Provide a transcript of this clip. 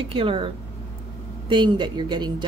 Particular thing that you're getting